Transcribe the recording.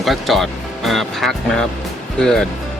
ก็จอดมาพักนะครับ เพื่อ